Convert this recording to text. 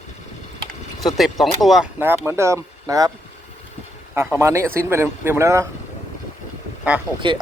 สเต็ป2ตัวนะครับ เหมือนเดิมนะครับ อ่ะประมาณนี้ซินไปเรียบหมดแล้วนะ อ่ะโอเค